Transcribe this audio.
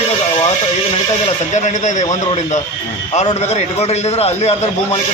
ಈಗ ನಡೀತಾ ಇದೆಯಲ್ಲ, ಸಂಚಾರ ನಡೀತಾ ಇದೆ ಒಂದು ರೋಡಿಂದ. ಆ ರೋಡ್ ಬೇಕಾದ್ರೆ ಇಟ್ಕೊಳ್ರಿ, ಇಲ್ಲದಿದ್ರೆ ಅಲ್ಲಿ ಯಾರ್ದಾರು ಭೂ ಮಾಲೀಕರು.